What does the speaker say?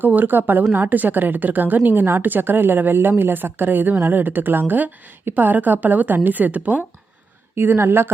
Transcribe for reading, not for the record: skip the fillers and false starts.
ஒரு கப் அளவு நாட்டு சர்க்கரை எடுத்துருக்காங்க. நீங்கள் நாட்டு சர்க்கரை இல்லை வெல்லம் இல்லை சர்க்கரை எது வேணாலும் எடுத்துக்கலாங்க. இப்போ அரை கப் அளவு தண்ணி சேர்த்துப்போம். இது நல்லா